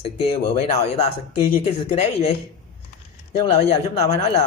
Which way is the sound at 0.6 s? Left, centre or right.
Left.